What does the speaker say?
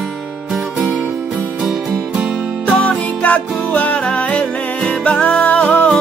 とにかく笑えれば。